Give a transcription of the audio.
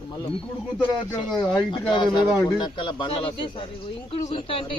ఇంకుడు గుంత ఆ ఇంటికి లేదా అండి? సార్, ఇదే సార్, ఇగో ఇంకుడు గుంత అంటే.